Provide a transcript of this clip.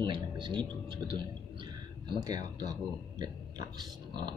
Nggak nyampe segitu sebetulnya. Sama kayak waktu aku detox.